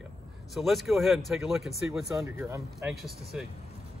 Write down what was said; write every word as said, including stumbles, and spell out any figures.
So let's go ahead and take a look and see what's under here. I'm anxious to see.